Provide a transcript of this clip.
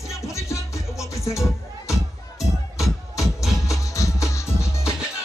Position, what we say?